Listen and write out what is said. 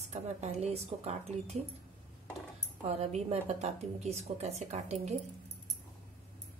इसका मैं पहले इसको काट ली थी और अभी मैं बताती हूँ कि इसको कैसे काटेंगे।